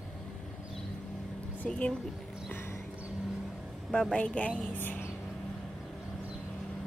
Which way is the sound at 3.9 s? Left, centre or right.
Centre.